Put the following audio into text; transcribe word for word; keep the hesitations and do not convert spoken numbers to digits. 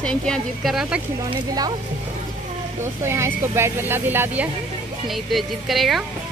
Thank you. यहाँ जिद कर रहा था खिलौने दिलाओ दोस्तों, यहाँ इसको बैट बल्ला दिला दिया है, नहीं तो ये जिद करेगा।